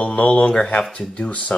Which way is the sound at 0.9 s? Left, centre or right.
Centre.